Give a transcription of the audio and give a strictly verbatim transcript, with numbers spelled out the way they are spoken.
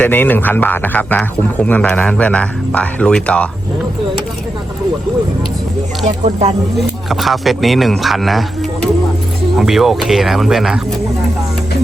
เซตนี้ หนึ่งพัน บาทนะครับนะ คุ้มๆกันไปนะเพื่อนนะ ไปลุยต่อ อย่ากดดัน กับข้าวเซตนี้ หนึ่งพัน นะ ของบีว่าโอเคนะเพื่อนๆนะ